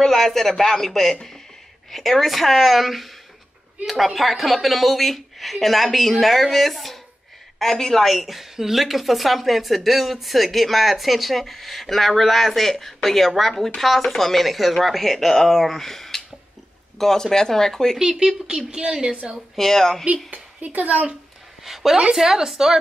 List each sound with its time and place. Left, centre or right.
0.0 s speech: centre
17.9 s a woman's voice: centre
19.5 s speech: centre
20.2 s speech: right
21.6 s speech: centre